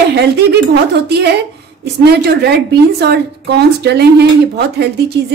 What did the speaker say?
Healthy भी बहुत होती है। इसमें जो रेड बीन्स और कॉर्न्स डले हैं ये बहुत हेल्दी चीजें।